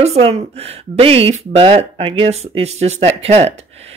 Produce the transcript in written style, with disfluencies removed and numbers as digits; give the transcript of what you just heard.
some beef, but I guess it's just that cut.